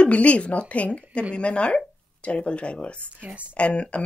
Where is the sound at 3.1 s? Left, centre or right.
Right.